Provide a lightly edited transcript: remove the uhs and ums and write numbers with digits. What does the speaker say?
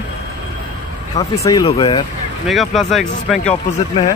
काफ़ी सही लोग है यार। Mega plaza axis bank के ऑपोजिट में है।